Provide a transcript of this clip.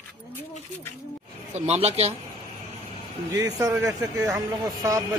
Sir, मामला क्या है? जी सर, जैसे कि हम लोग को 7 बजे।